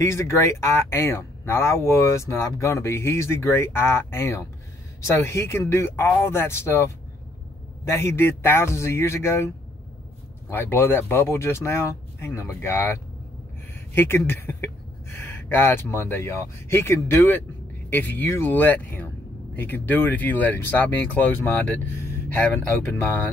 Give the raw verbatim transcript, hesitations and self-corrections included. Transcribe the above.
He's the great I am. Not I was, not I'm gonna be. He's the great I am. So he can do all that stuff that he did thousands of years ago. Like blow that bubble just now. Ain't no God. He can do it. God, it's Monday, y'all. He can do it if you let him. He can do it if you let him. Stop being closed-minded. Have an open mind.